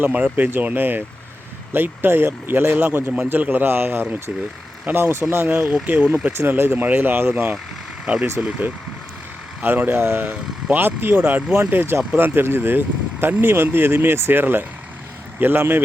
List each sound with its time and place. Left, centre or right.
0.0 s speech: centre
8.0 s speech: centre
11.7 s speech: right